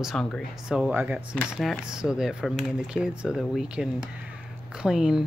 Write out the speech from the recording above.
Was hungry, so I got some snacks so that for me and the kids, so that we can clean.